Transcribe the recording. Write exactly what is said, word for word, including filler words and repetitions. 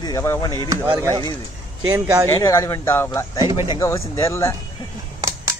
கப்ப கப்பன்னு எரியுது, பாருங்க. எரியுது. கேன் காலி. கேனே காலி பண்ணிட்டாப்ல. தயிர் பாக்கெட் எங்க போச்சுன்னு தெரியல.